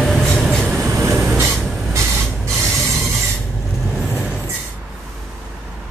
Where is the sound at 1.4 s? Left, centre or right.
Right.